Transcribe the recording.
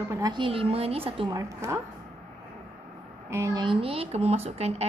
Jawapan akhir 5 ni satu markah. And yang ini kamu masukkan.